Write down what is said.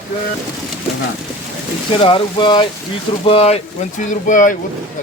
110 रुपये, 20 रुपये, 25 रुपये.